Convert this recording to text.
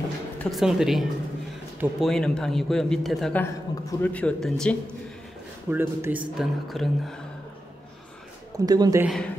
특성들이 돋보이는 방이고요. 밑에다가 뭔가 불을 피웠던지 원래부터 있었던 그런 군데군데.